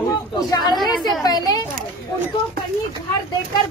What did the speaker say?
उजाड़ने से पहले उनको कहीं घर देकर।